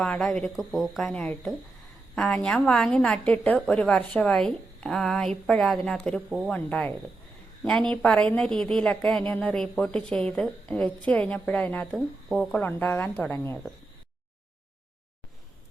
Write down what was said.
പാടാ ഇവർക്ക് പൂക്കാനായിട്ട്. ഞാൻ വാങ്ങി നട്ടിട്ട് ഒരു വർഷമായി. ഇപ്പോഴാണ് അതിനകത്തൊരു പൂവുണ്ടായത്. ഞാൻ ഈ പറയുന്ന രീതിയിലൊക്കെ അതിനെ ഒന്ന് റീപ്പോർട്ട് ചെയ്ത് വെച്ച് കഴിഞ്ഞപ്പോഴാണ് അതിനകത്ത് പൂക്കളുണ്ടാകാൻ തുടങ്ങിയത്.